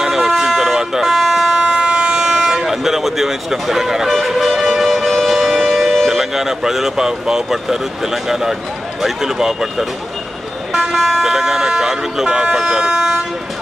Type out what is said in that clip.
వచ్చిన తర్వాత అందరం ఉద్యమించడం తెలంగాణ కోసం. తెలంగాణ ప్రజలు బాగుపడతారు, తెలంగాణ రైతులు బాగుపడతారు, తెలంగాణ కార్మికులు బాగుపడతారు.